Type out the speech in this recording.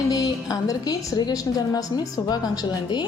అందరికీ శ్రీకృష్ణ జన్మాష్టమి శుభాకాంక్షలు అండి.